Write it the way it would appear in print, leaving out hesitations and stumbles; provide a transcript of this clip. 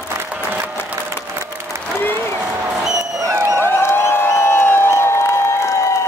Please.